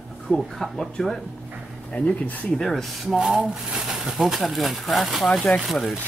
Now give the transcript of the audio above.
A cool cut look to it. And you can see they're as small for folks that are doing craft projects, whether it's